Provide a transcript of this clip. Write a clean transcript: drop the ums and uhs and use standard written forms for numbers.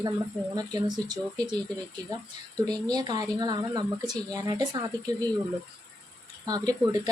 നമ്മുടെ ഫോണൊക്കെ ഒന്ന് സ്വിച്ച് ഓഫ് ചെയ്ത് വെക്കുക തുടങ്ങിയ കാര്യങ്ങളാണ് നമുക്ക് ചെയ്യാനായിട്ട് സാധിക്കുകയുള്ളൂ. അപ്പം അവർ കൊടുക്കുക.